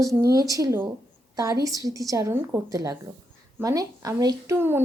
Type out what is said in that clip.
নিয়েছিল তারই স্মৃতিচারণ করতে লাগলো। মানে আমরা একটু মনে।